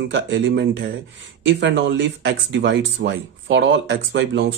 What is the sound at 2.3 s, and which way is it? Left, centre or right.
A man's voice, right.